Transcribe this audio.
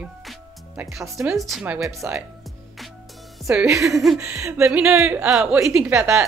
like customers to my website. So let me know what you think about that.